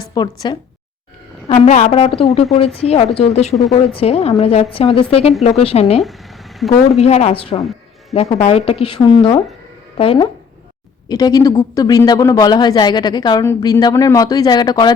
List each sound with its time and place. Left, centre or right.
0.1 s speech: centre
1.5 s a woman's voice: left